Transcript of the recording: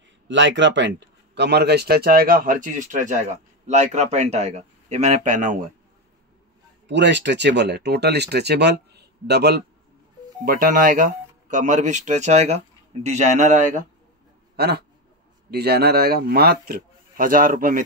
Lycra pant, कमर का stretch आएगा, हर चीज स्ट्रेच आएगा, लाइक्रा पैंट आएगा। ये मैंने पहना हुआ है, पूरा स्ट्रेचेबल है, total stretchable, double button आएगा, कमर भी स्ट्रेच आएगा, डिजाइनर आएगा, है ना, डिजाइनर आएगा। मात्र 1000 रुपये में।